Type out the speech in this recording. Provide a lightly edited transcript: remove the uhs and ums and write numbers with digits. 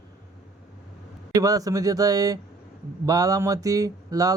बाजार समिती येत आहे बारामती लाल.